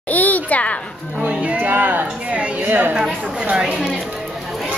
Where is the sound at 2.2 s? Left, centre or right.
Right.